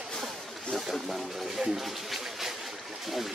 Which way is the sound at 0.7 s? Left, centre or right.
Centre.